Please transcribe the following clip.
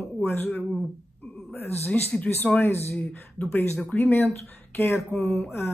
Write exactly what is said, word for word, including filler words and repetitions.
as, as instituições do país de acolhimento, quer com